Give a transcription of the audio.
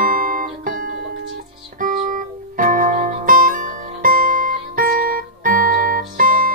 夜間のワクチン接種会場を来月4日から岡山市北区の県医師会館。